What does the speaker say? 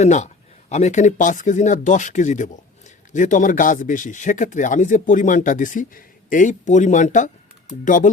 না, আমি এখানে 5 কেজি না 10 কেজি দেবো, যেহেতু আমার গাছ বেশি, সেক্ষেত্রে আমি যে পরিমাণটা দিছি এই পরিমাণটা ডবল।